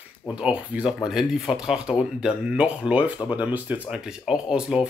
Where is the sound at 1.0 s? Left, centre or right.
Centre; by 3.8 s right.